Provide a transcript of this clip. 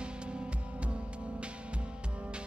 (no speech)